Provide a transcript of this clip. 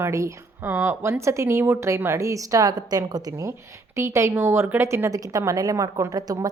ಮಾಡಿ ಒಂದು ಸತಿ ನೀವು ಟ್ರೈ ಮಾಡಿ, ಇಷ್ಟ ಆಗುತ್ತೆ ಅನ್ಕೋತೀನಿ. ಟೀ ಟೈಮು ಹೊರ್ಗಡೆ ತಿನ್ನೋದಕ್ಕಿಂತ ಮನೇಲೇ ಮಾಡಿಕೊಂಡ್ರೆ ತುಂಬ.